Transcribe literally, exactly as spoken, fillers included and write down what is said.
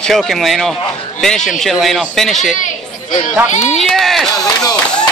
Choke him, Lano. Finish him, Lano. Finish it. Yes!